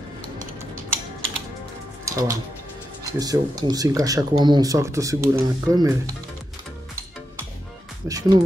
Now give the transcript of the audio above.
Olha lá. Ver se eu consigo encaixar com uma mão só que eu tô segurando a câmera. Acho que não.